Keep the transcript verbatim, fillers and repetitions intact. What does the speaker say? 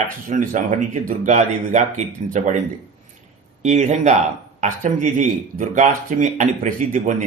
రాక్షసుని సంహరించి దుర్గాదేవిగా కీర్తించబడింది. ఈ విధంగా అష్టమి తిథి దుర్గాష్టమి అని ప్రసిద్ధి పొందింది.